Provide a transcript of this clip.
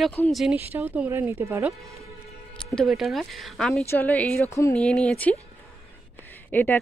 এরকম জিনিসটাও তোমরা নিতে পারো, তো বেটার হয়। আমি চলো এইরকম নিয়ে নিয়েছি। এটা।